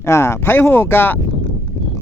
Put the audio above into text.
ไผฮู้กะ